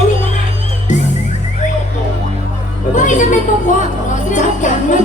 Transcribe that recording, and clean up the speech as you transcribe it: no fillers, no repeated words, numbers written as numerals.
เฮ้ยจะเป็นบ่พอเนาะ จัดการมัน